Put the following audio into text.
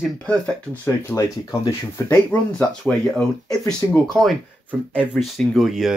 In perfect uncirculated condition for date runs, that's where you own every single coin from every single year.